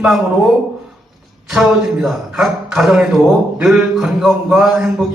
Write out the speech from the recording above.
희망으로 채워집니다. 각 가정에도 늘 건강과 행복이.